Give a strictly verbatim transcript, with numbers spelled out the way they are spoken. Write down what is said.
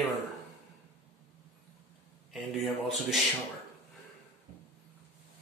Mirror. And we have also the shower.